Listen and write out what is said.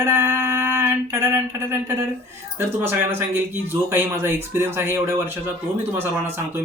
टडान, टडान, टडान, टडान. तर तुम्हाला सगळ्यांना सांगेल की जो काही माझा एक्सपिरियन्स आहे एवढ्या वर्षाचा, तो मी तुम्हाला सर्वांना सांगतोय.